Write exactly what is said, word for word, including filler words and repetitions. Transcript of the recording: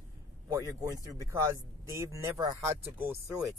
what you're going through because they've never had to go through it.